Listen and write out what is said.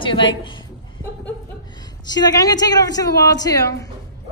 She's like, I'm gonna take it over to the wall too.